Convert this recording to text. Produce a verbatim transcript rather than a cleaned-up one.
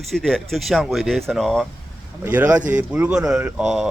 적시대, 적시항구에 대해서는 여러 가지 물건을 어,